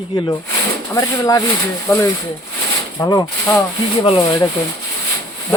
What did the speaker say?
কি কিলো? আমার হিসেবে লাভ হয়েছে, ভালো হয়েছে। ভালো? হ্যাঁ। কি কি ভালো এটা কোন?